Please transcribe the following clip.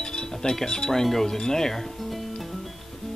I think that spring goes in there.